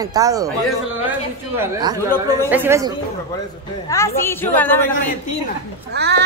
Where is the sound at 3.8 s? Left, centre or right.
Centre.